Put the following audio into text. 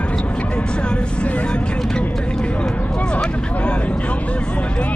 They try to say I can't come back.